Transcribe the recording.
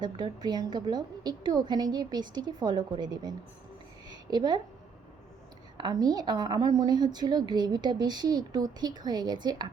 yadav.priyankablog, একটু ওখানে গিয়ে পেজটিকে ফলো করে দিবেন। এবার আমার মনে হচ্ছিল গ্রেভিটা বেশি একটু থিক হয়ে গেছে।